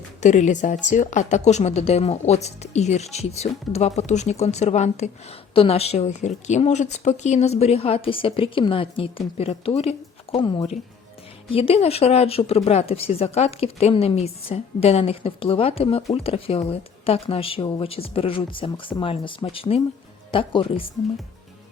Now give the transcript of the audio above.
Стерилізацію, а також ми додаємо оцет і гірчицю, два потужні консерванти, то наші огірки можуть спокійно зберігатися при кімнатній температурі в коморі. Єдине, що раджу, прибрати всі закатки в темне місце, де на них не впливатиме ультрафіолет. Так наші овочі збережуться максимально смачними та корисними.